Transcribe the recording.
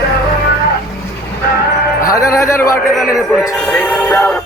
হাজার হাজার ওয়ার্কাররা নেমে পড়েছে।